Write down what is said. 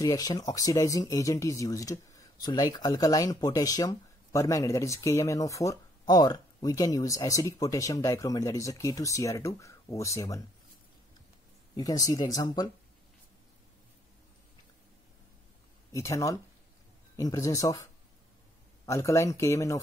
Reaction, oxidizing agent is used, so like alkaline potassium permanganate, that is KMnO4, or we can use acidic potassium dichromate, that is a K2Cr2O7. You can see the example. Ethanol in presence of alkaline KMnO4